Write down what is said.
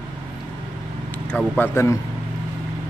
Kabupaten.